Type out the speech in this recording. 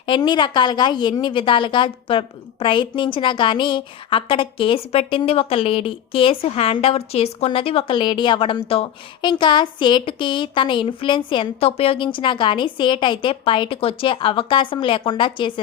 ఎన్ని రకాలుగా ఎన్ని విధాలుగా ప్రయత్నించినా కానీ అక్కడ కేసు పెట్టింది ఒక lady, case hand over చేసుకున్నది ఒక లేడీ అవ్వడంతో ఇంకా సేటుకి తన ఇన్ఫ్లుయెన్స్ ఎంత ఉపయోగించినా కానీ సేట్ అయితే బయటకు వచ్చే అవకాశం లేకుండా చేసే.